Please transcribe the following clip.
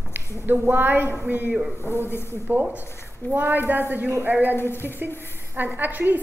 The why we wrote this report, why does the Euro area need fixing? And actually,